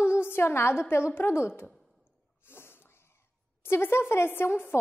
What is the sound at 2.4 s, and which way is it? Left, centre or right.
Snort, left.